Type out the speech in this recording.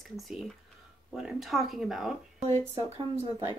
You can see what I'm talking about. So it comes with like